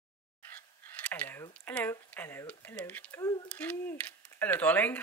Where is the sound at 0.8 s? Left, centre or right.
Centre.